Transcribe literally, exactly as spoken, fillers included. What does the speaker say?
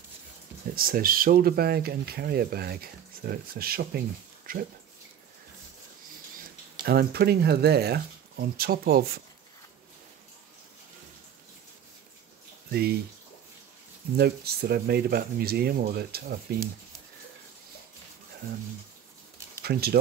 It says shoulder bag and carrier bag, so it's a shopping trip. And I'm putting her there on top of the notes that I've made about the museum, or that have been um, printed